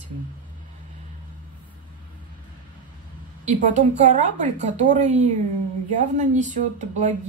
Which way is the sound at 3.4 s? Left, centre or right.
Right.